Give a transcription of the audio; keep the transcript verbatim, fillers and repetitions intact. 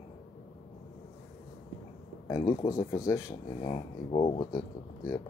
And Luke was a physician, you know. He rolled with the, the, the